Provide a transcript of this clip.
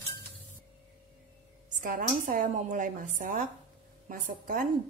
Sekarang saya mau mulai masak. Masukkan